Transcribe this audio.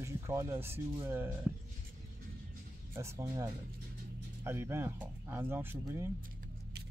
کال سی و اسپانیا عریبه خب انجام شو بریم.